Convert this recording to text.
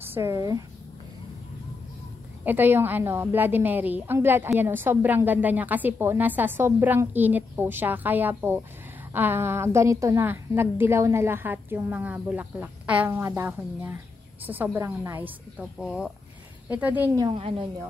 Sir. Ito yung ano, Bloody Mary. Ang blood, ayan o, sobrang ganda niya kasi po, nasa sobrang init po siya. Kaya po, ganito na, nagdilaw na lahat yung mga bulaklak, ay, mga dahon niya. So, sobrang nice. Ito po. Ito din yung ano nyo.